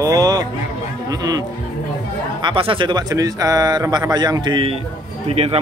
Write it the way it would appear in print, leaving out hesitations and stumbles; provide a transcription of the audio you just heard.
Oh, Apa saja itu Pak jenis rempah-rempah yang dibikin?